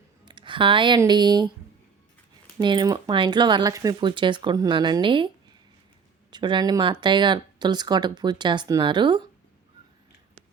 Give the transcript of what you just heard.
Hi అండి, నేను మా ఇంట్లో వరలక్ష్మి పూజ చేసుకుంటున్నానండి. చూడండి, మా అత్తయ్య గారు తులసి కోటకు పూజ చేస్తున్నారు.